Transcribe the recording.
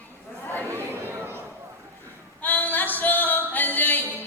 А в нашого хазяїна.